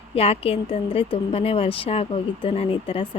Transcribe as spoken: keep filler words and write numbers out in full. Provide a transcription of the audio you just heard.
ಯಾಕೆ ಅಂತಂದರೆ ತುಂಬಾ ವರ್ಷ ಆಗೋಗಿತ್ತು ನಾನು ಈ ಥರ.